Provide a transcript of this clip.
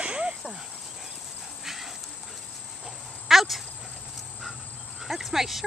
Out! That's my shirt.